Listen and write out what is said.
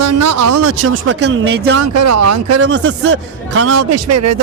Alan açılmış. Bakın Medya Ankara, Ankara Masası, Kanal 5 ve